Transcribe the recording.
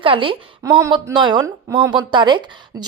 Ali, Mohammad Nayan, Mohammad Tarique.